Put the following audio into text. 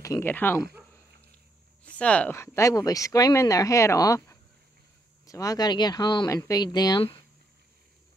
Can get home. So they will be screaming their head off. So I got to get home and feed them.